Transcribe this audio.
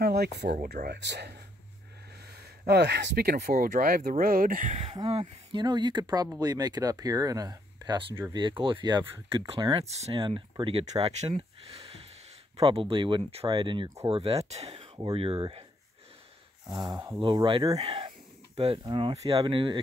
I like four-wheel drives. Speaking of four-wheel drive, the road, you know, you could probably make it up here in a passenger vehicle if you have good clearance and pretty good traction. Probably wouldn't try it in your Corvette or your lowrider, but I don't know if you have any.